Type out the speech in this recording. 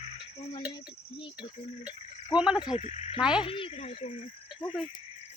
कोमल नाही ती, ही इकडे कोमल. कोमलच आहे ती नाही? ही इकडे आहे कोमल. हो बाई.